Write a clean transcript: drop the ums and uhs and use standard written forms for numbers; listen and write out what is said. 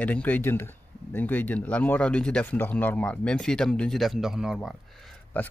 Dañ koy jënd. Lan moo tax duñ ci def ndox normal? Même fii tamit duñ ci def ndox normal. Parce.